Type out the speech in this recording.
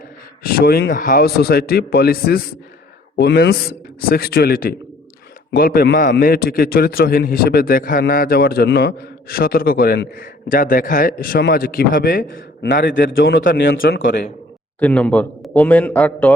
showing how society polices women's sexuality. গল্পে মা মেয়েটিকে চরিত্রহীন হিসেবে দেখা না যাওয়ার জন্য সতর্ক করেন, যা দেখায় সমাজ কিভাবে নারীদের যৌনতা নিয়ন্ত্রণ করে। 3 নম্বর, ওমেন আর।